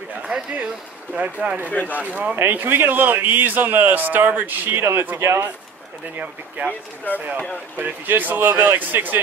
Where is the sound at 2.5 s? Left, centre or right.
Right.